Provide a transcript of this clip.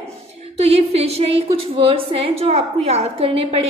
तो ये फिश है, ये कुछ वर्ड्स हैं जो आपको याद करने पड़ेंगे।